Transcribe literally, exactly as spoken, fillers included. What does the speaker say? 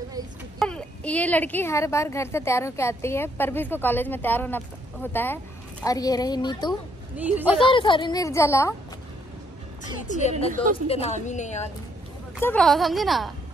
ये लड़की हर बार घर से तैयार होकर आती है, पर भी इसको कॉलेज में तैयार होना होता है। और ये रही नीतू, सॉरी सॉरी निर्जला। अपना दोस्त के नाम ही नहीं याद। चुप रहो, समझे ना।